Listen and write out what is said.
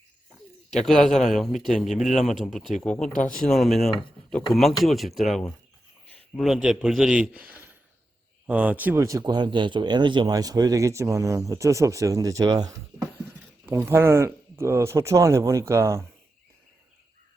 깨끗하잖아요. 밑에 이제 밀랍만 좀 붙어 있고, 그건 다 씻어놓으면은 또 금방 집을 짓더라고요. 물론 이제 벌들이 집을 짓고 하는데 좀 에너지가 많이 소요되겠지만은 어쩔 수 없어요. 근데 제가 봉판을 소충을 해보니까.